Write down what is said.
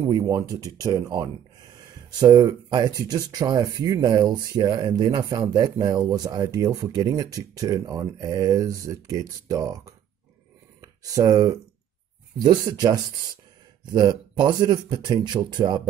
We wanted to turn on. So I had to just try a few nails here, and then I found that nail was ideal for getting it to turn on as it gets dark. So this adjusts the positive potential to our